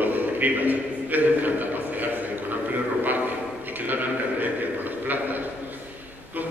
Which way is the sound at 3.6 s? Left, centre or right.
Right.